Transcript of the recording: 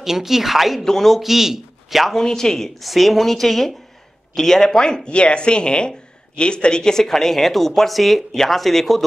इनकी हाइट दोनों की क्या होनी चाहिए, सेम होनी चाहिए। क्लियर है पॉइंट? ये ऐसे हैं, ये इस तरीके से खड़े हैं, तो ऊपर से यहां से देखो।